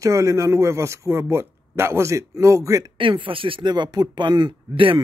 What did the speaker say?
Sterling and whoever scored, but that was it. No great emphasis never put on them.